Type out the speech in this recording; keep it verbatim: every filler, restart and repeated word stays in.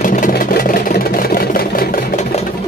(no speech)